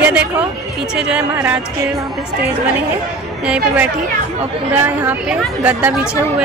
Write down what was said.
ये देखो पीछे जो है महाराज के वहाँ पे स्टेज बने हैं, यहीं पे बैठी और पूरा यहाँ पे गद्दा बिछे हुए।